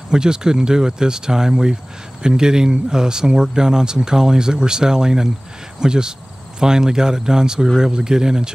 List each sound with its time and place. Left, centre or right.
0.1 s speech: centre